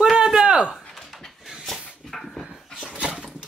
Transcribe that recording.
What up, though?